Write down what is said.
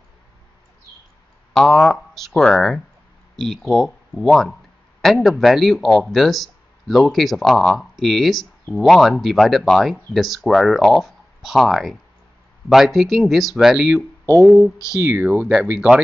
R square equal 1. And the value of this lowercase of r is 1 divided by the square root of pi. By taking this value OQ that we got.